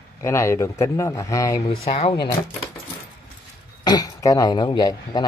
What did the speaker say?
Cái này đường kính nó là 26 nha nè. Cái này nó cũng vậy, cái này.